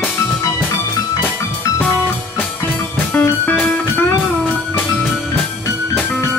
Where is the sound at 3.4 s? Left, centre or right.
Left.